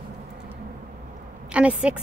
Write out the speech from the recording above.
I'm a 6